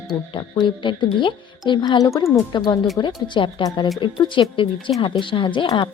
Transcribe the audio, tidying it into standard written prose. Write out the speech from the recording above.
পুরটা একটু দিয়ে বেশ ভালো করে মুখটা বন্ধ করে একটু চ্যাপটা আকারে একটু চেপটে দিচ্ছি হাতের সাহায্যে।